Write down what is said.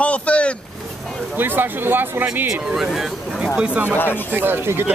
Hall of Fame. Please slash the last one I need. Please sign my camel ticket.